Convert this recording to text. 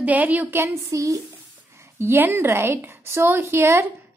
There you can see n, right? So here